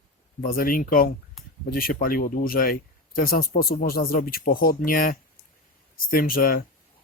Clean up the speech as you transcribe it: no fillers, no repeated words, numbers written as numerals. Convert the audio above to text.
Wazelinką, będzie się paliło dłużej. W ten sam sposób można zrobić pochodnie, z tym, że